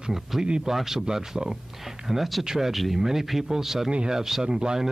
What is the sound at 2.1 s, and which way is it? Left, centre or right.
Speech, centre.